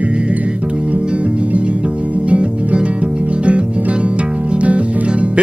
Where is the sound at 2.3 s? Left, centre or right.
Right.